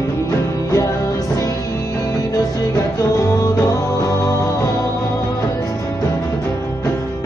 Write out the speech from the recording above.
Y así nos llega a todos.